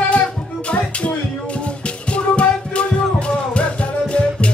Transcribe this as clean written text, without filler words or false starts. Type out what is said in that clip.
Goodbye to you. Goodbye to you.